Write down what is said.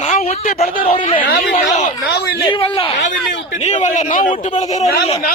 ನಾವು ಹುಟ್ಟಿ ಬೆಳೆದಿರೋರಿಲ್ಲ. ನೀವಲ್ಲ. ನಾವು ಇಲ್ಲಿ ನೀವಲ್ಲ. ನಾವಿಲ್ಲಿ ಹುಟ್ಟಿ ನೀವಲ್ಲ, ನಾವು ಹುಟ್ಟಿ ಬೆಳೆದಿರೋರಿಲ್ಲ.